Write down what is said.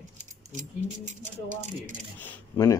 Kunci ni ada orang ambil mana? Mana?